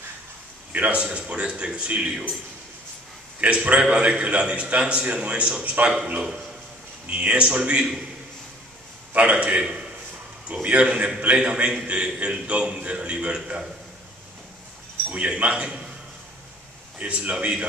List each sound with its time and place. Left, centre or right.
0.7 s a man's voice: right
3.3 s a man's voice: right
5.8 s speech: right
7.1 s a man's voice: right
9.1 s a man's voice: right
15.1 s a man's voice: right
17.0 s a man's voice: right